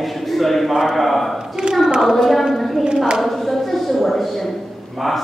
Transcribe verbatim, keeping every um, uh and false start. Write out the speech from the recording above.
Should say, "My God, 就像保罗一样，你们可以跟保罗一起说：“这是我的神， my